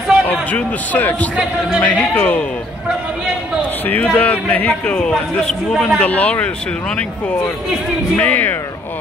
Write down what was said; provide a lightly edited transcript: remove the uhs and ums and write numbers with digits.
Of June the 6th in Mexico, Ciudad Mexico, and this woman Dolores is running for mayor.